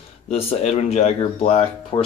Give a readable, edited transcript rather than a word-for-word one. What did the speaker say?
This is Edwin Jagger black.